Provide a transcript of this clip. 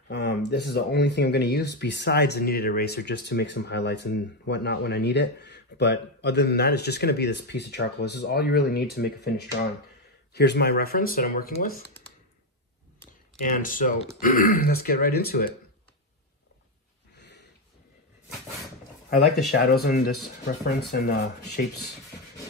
This is the only thing I'm going to use besides the kneaded eraser, just to make some highlights and whatnot when I need it. But other than that, it's just going to be this piece of charcoal. This is all you really need to make a finished drawing. Here's my reference that I'm working with. And so let's get right into it. I like the shadows in this reference and the shapes.